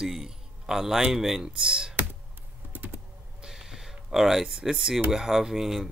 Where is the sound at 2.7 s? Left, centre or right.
Right.